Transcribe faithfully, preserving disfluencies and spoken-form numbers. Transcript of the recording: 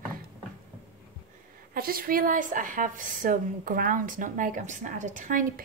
I just realised I have some ground nutmeg. I'm just gonna add a tiny